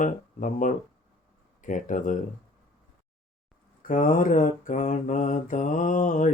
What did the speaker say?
നമ്മൾ കേട്ടത്. കാര കാണാതായി.